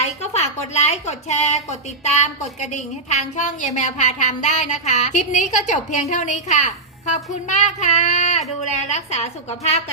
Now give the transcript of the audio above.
ก็ฝากกดไลค์กดแชร์ กดติดตามกดกระดิ่งให้ทางช่องเยแมวพาทำได้นะคะ คลิปนี้ก็จบเพียงเท่านี้ค่ะ ขอบคุณมากค่ะ ดูแลรักษาสุขภาพกัน